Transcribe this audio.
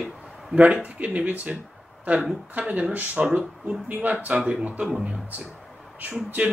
গাড়ি থেকে নেমেছেন, তার মুখখানা যেন শরৎ পূর্ণিমার চাঁদের মতো মনে হচ্ছে। সূর্যের।